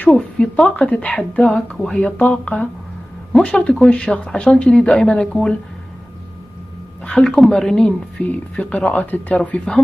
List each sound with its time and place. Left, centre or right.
0.0 s speech: centre
7.1 s speech: centre